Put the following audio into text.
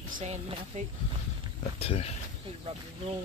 Sand in our feet. That too. We rubbed it all.